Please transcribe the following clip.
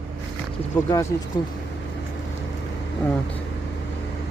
Тут в багажничку. От.